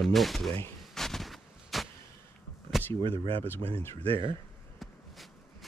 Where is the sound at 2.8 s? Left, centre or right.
Left.